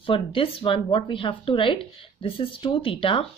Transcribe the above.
For this one, what we have to write? This is 2 theta.